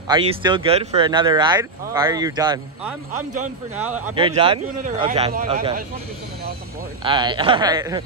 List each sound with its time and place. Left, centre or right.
0.1 s speech: centre
7.0 s speech: centre